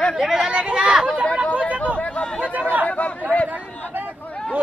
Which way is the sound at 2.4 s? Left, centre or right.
Right.